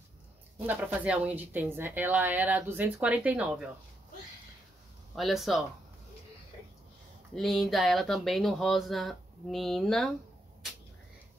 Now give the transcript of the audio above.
Não dá pra fazer a unha de tênis, né? Ela era 249, ó. Olha só. Linda ela também no rosa Nina.